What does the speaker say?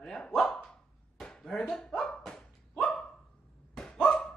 Up. Very good. Up. Up. Up.